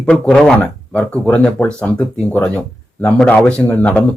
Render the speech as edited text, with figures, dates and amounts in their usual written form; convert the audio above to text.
ഇപ്പോൾ കുറവാണ്. വർക്ക് കുറഞ്ഞപ്പോൾ സംതൃപ്തിയും കുറഞ്ഞു. നമ്മുടെ ആവശ്യങ്ങൾ നടന്നു.